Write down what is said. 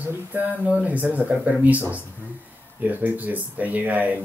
Ahorita no es necesario sacar permisos. Y después pues, te llega el